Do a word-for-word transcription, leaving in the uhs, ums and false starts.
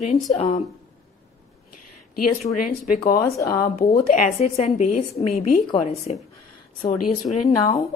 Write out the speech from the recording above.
Students, um, dear students, because uh, both acids and base may be corrosive. So dear student, now.